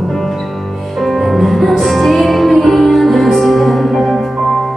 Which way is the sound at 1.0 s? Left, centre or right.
Centre.